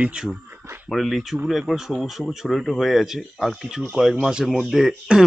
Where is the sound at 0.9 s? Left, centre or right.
Centre.